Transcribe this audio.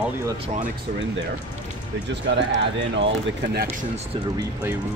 All the electronics are in there. They just got to add in all the connections to the replay room.